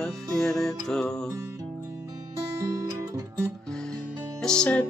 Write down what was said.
Cierto. Ese.